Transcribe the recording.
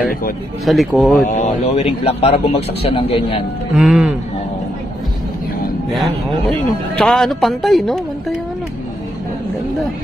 Likod. Sa likod. Oo, lowering block para bumagsak siya ng ganyan. Oo. Yan. Yan, okay, no. Tsaka ano, pantay, no? Pantay ang ano. Ang ganda.